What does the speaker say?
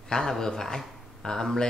Khá là vừa phải. Âm lên.